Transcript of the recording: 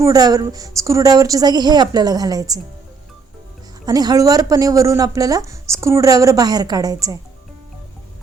स्क्रूड्रायव्हरच्या जागी हे आपल्याला घालायचं आणि हळुवारपणे वरून आपल्याला स्क्रूड्रायव्हर बाहेर काढायचं आहे.